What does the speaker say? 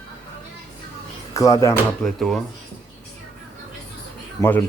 Кладемо на плиту. Можемо.